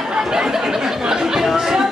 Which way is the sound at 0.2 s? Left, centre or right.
Centre.